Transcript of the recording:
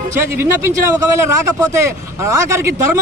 విన్నపించిన ఒకవేళ రాకపోతే ఆఖరికి ధర్మ.